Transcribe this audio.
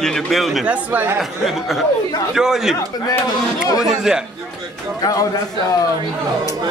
In the building. That's right. Georgie, what is that? Oh, that's.